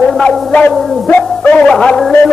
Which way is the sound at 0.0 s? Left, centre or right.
Centre.